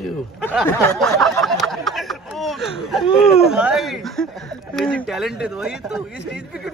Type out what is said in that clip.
भाई टैलेंटेड भाई, तो ये स्टेज पे।